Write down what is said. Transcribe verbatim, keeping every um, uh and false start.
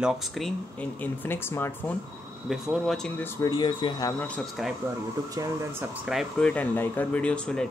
Lock screen in Infinix smartphone. Before watching this video, if you have not subscribed to our YouTube channel, then subscribe to it and like our video. So let